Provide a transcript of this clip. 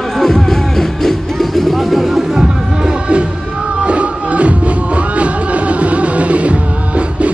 Masuk.